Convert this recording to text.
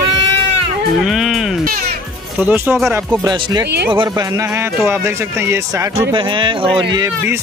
तो दोस्तों अगर आपको ब्रेसलेट अगर पहनना है तो आप देख सकते हैं ये 60 रुपये है और ये 20।